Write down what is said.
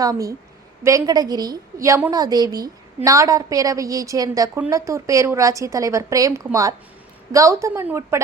வெங்கடகிரி, யமுனா தேவி, நாடார் பேரவையைச் சேர்ந்த குன்னத்தூர் பேரூராட்சி தலைவர் பிரேம்குமார், கௌதமன் உட்பட